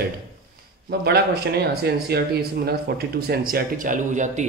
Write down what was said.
बहुत बड़ा क्वेश्चन है, यहाँ से एनसीईआरटी, जैसे मतलब 42 से एनसीईआरटी चालू हो जाती है।